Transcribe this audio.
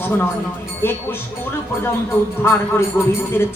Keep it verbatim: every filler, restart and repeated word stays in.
নয়, একুশ কুল পর্যন্ত উদ্ধার করে গোবিন্দের।